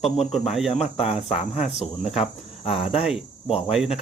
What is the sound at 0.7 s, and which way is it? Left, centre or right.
Speech, left.